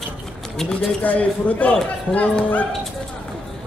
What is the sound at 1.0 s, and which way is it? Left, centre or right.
Speech, left.